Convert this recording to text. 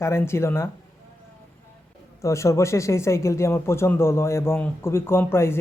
Current ছিল না। তো সর্বশেষ এই সাইকেলটি আমার পছন্দ হলো এবং খুবই কম প্রাইসে।